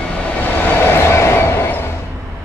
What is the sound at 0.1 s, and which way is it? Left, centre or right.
Train, centre.